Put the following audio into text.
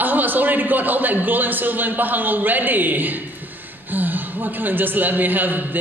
Ahmad's already got all that gold and silver in Pahang already. Why can't you just let me have